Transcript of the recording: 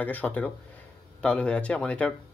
17, তাহলে হয়ে যাচ্ছে আমার এটা।